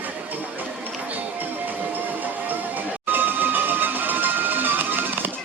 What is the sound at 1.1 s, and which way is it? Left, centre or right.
Music, right.